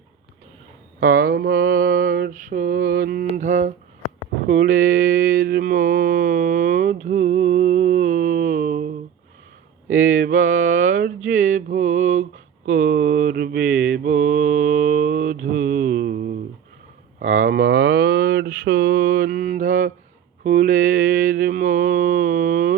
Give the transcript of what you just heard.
আমার সন্ধ্যা ফুলের মধু এবার যে ভোগ করবে বধূ। আমার সন্ধ্যা ফুলের।